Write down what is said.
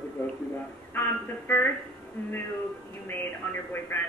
Go through that? The first move you made on your boyfriend.